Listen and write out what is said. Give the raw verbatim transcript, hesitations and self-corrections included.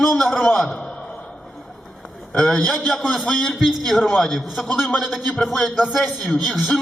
Шановна громада, е, я дякую своїй ірпінській громаді, що коли в мене такі приходять на сесію, їх женуть.